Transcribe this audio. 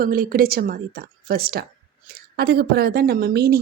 எங்களுக்கு கிடைச்ச மாதிரி தான் ஃபஸ்ட்டாக. அதுக்கு பிறகு தான் நம்ம மீனிங்.